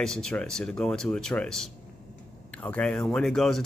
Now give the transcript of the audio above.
Trust. It'll go into a trust. Okay, and when it goes